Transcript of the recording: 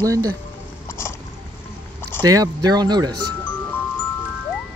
They're on notice.